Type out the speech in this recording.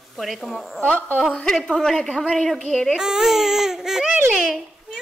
Por ahí como, oh, oh, le pongo la cámara y no quiere. Dale.